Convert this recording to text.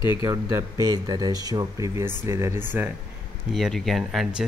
Take out the page that I showed previously. That is here you can adjust.